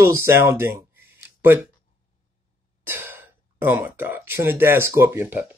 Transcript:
Sounding, but oh my God, Trinidad scorpion pepper.